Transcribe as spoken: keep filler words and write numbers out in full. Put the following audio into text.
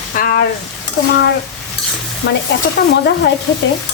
আর তোমার মানে এতটা মজা হয় খেতে।